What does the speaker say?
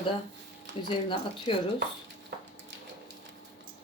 Da üzerine atıyoruz.